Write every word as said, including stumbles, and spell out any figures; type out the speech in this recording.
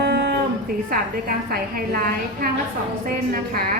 มสีสันโดยการใส่ไฮไลท์ข้างละสองเส้นนะคะ